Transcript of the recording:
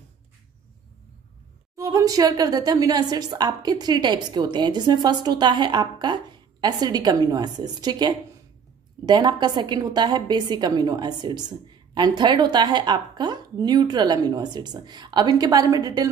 तो अब हम शेयर कर देते हैं अमीनो एसिड्स आपके 3 टाइप्स के होते हैं, जिसमें फर्स्ट होता है आपका acidic amino acids, ठीक है। Then आपका सेकंड होता है basic amino acids and third होता है आपका neutral amino acids. अब इनके बारे में डिटेल।